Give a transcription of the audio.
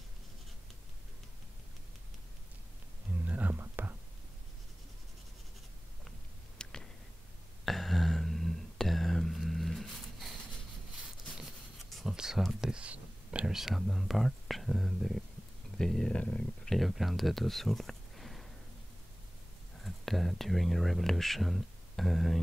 In Amapá. And also this very southern part, the Rio Grande do Sul, during the revolution.